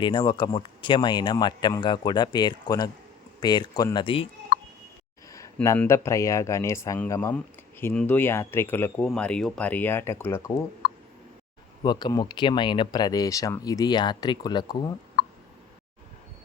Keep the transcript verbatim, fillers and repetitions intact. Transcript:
ఒక ముఖ్యమైన మఠంగా కూడా పేర్కొన పేర్కొన్నది. నందప్రయాగ అనే సంగమం హిందూ యాత్రికులకు మరియు పర్యాటకులకు ఒక ముఖ్యమైన ప్రదేశం. ఇది యాత్రికులకు.